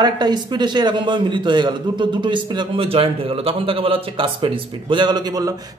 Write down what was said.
আর একটা স্পিড এসে এরকমভাবে মিলিত হয়ে গেল, দুটো দুটো স্পিড এরকমভাবে জয়েন্ট হয়ে গেল, তখন তাকে বলা হচ্ছে কাসপেড স্পিড। বোঝা গেল কি বললাম?